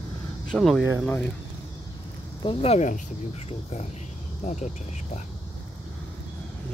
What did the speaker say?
Szanuję, no i pozdrawiam z tymi pszczółkami. No to cześć, pa.